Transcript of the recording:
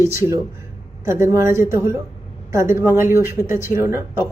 ছিল, তাদের মারা যেতে হলো, তাদের বাঙালি অস্মিতা ছিল না। তখন।